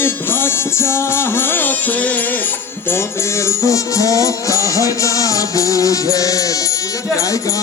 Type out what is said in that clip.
ভাগ চাহাতে মনের দুঃখ কাহায় না বুঝেন। জায়গা।